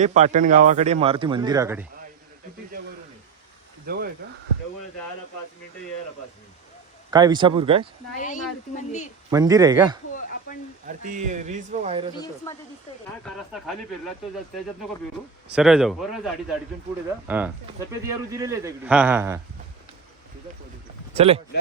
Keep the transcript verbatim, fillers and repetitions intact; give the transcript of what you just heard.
पाटण गावाकडे, मारुती मंदिराकडे. जवळ आहे का? जवळ जायला पाच मिनिटं, यायला पाच मिनिट. काय विसापूर काय? नाही, मारुती मंदिर. मंदिर आहे का? हो, आपण अरे ती रील्स बघ, व्हायरल. रील्स मध्ये दिसतो. हा का रस्ता खाली फिरला तो जा- त्याच्यात नको फिरू. सरळ जाऊ. बरं, झाडी झाडीतून पुढे जा. हा. सफेद यारू दिलेले आहे दगडी. हा हा हा चले.